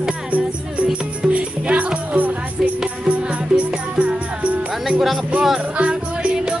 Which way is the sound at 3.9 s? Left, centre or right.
Right.